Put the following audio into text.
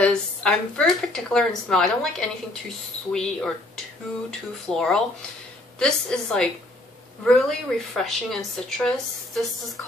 I'm very particular in smell. I don't like anything too sweet or too floral. This is like really refreshing and citrus. This is